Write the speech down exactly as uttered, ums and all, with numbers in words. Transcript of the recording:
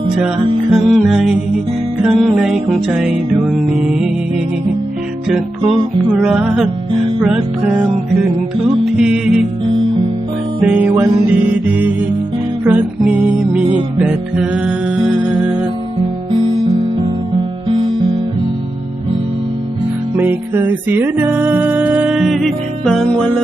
จากข้างใน ข้างในของใจดวงนี้ จะพบรัก รักเพิ่มขึ้นทุกที ในวันดีๆ รักนี้มีแต่เธอ ไม่เคยเสียดายบางวัน